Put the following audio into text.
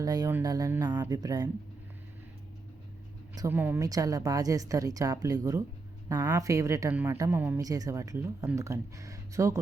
అలాగే ఉండాలని నా అభిప్రాయం. సో మా మమ్మీ చాలా బాగా చేస్తారు ఈ చేపల ఇగురు. నా ఫేవరెట్ అనమాట మా మమ్మీ చేసే వాటిల్లో, అందుకని. సో.